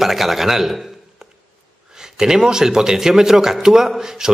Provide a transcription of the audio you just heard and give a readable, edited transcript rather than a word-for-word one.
Para cada canal. Tenemos el potenciómetro que actúa sobre